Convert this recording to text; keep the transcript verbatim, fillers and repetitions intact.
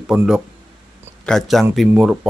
Pondok Kacang Timur.